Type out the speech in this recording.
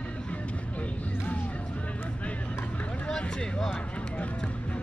1-1-2. All right.